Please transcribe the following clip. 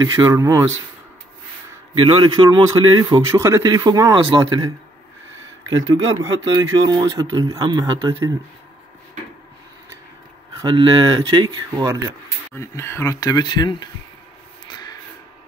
قشور الموز، قالوا لي قشور الموز خليها لي فوق، شو خليتها لي فوق؟ ما واصلات لها. قلت قال بحط لي قشور موز، حط عمي حطيتهن، خل تشيك وارجع. رتبتهن.